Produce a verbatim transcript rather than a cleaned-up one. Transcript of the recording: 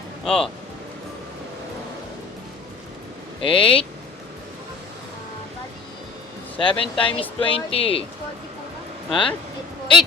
Oh. eight. seven times twenty. Ha?